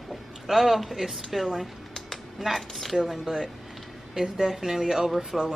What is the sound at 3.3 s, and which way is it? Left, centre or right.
Speech, centre.